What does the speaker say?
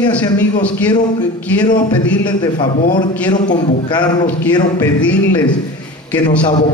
Amigas y amigos, quiero pedirles de favor, quiero convocarlos, quiero pedirles que nos aboquemos.